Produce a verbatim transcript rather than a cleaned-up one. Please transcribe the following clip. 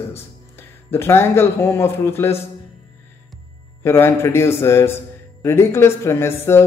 The Triangle, home of ruthless heroin producers, ridiculous premise.